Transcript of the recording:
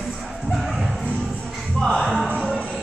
5.